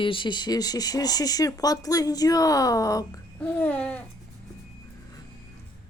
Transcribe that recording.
Şişir, şişir, şişir, patlayacak.